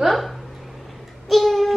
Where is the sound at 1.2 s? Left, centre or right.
Centre.